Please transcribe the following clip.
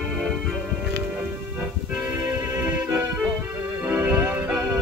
(no speech)